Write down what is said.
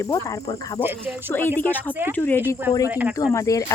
তারপর খাবো। তো এইদিকে সব কিছু রেডি করে কিন্তু আমাদের।